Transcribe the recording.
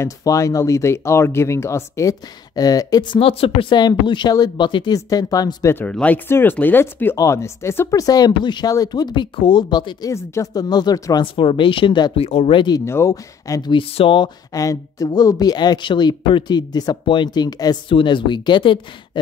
And finally they are giving us it. It's not Super Saiyan Blue Shallot, but it is 10 times better. Like, seriously, let's be honest. A Super Saiyan Blue Shallot would be cool, but it is just another transformation that we already know and we saw, and will be actually pretty disappointing as soon as we get it.